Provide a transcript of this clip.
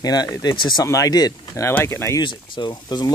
It's just something I did, and I like it, and I use it. So it doesn't look